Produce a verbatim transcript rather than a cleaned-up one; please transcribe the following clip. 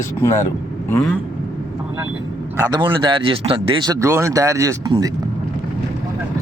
చేస్తున్నారు. ఉం? అవునండి. అధముల్ని తయారు చేస్తున్నారు, దేశ ద్రోహుల్ని తయారు చేస్తుంది. అవునండి.